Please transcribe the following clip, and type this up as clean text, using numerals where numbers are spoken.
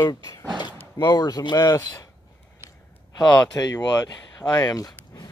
Mower's a mess. Oh, I'll tell you what, I am.